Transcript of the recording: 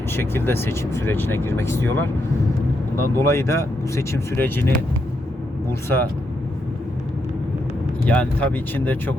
Şekilde seçim sürecine girmek istiyorlar. Bundan dolayı da bu seçim sürecini Bursa, yani tabii içinde çok